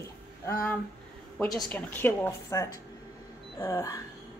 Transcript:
We're just going to kill off that.